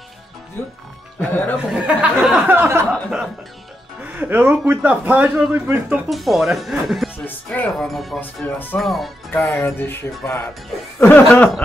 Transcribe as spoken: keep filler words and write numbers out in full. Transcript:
Viu? Era bom. Eu não cuido da página, eu não tô por fora. Se inscreva no Conspiração, cara de chibata.